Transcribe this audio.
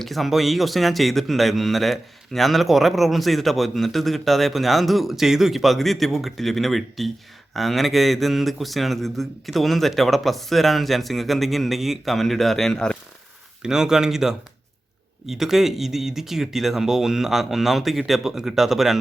എനിക്ക് സംഭവം ഈ ക്വസ്റ്റ്യൻ ഞാൻ ചെയ്തിട്ടുണ്ടായിരുന്നു ഇന്നലെ. ഞാൻ ഇന്നലെ കുറേ പ്രോബ്ലംസ് ചെയ്തിട്ടാണ് പോയത്. എന്നിട്ട് ഇത് കിട്ടാതെ ഇപ്പോൾ ഞാൻ ഇത് ചെയ്ത് നോക്കി, പകുതി എത്തിയപ്പോൾ കിട്ടില്ല, പിന്നെ വെട്ടി. അങ്ങനെയൊക്കെ. ഇതെന്ത് ക്വസ്റ്റ്യനാണ് ഇത്? എനിക്ക് തോന്നുന്നത് തെറ്റ്. അവിടെ പ്ലസ് വരാനാണ് ചാൻസ്. നിങ്ങൾക്ക് എന്തെങ്കിലും ഉണ്ടെങ്കിൽ കമൻറ്റ് ഇടുക, അറിയാൻ. പിന്നെ നോക്കുകയാണെങ്കിൽ ഇതാ ഇതൊക്കെ ഇതിക്ക് കിട്ടിയില്ല സംഭവം. ഒന്നാമത്തെ കിട്ടിയപ്പോൾ കിട്ടാത്തപ്പോൾ.